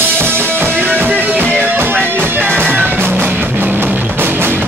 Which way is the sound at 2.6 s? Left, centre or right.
Right.